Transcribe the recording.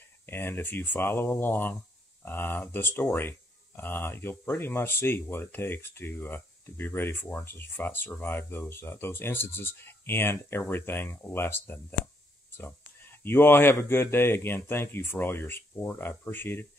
And if you follow along the story, you'll pretty much see what it takes to be ready for and to survive those instances and everything less than them. So you all have a good day. Again, thank you for all your support. I appreciate it.